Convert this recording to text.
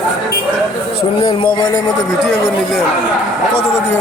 শুনলেন, মোবাইলের মধ্যে ভিডিও করে নিলেন। কত কত?